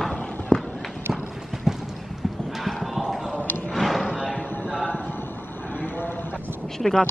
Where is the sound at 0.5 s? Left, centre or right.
Centre.